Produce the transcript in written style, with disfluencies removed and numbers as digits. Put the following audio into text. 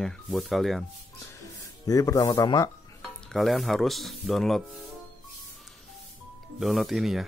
Buat kalian. Jadi pertama-tama kalian harus download ini ya.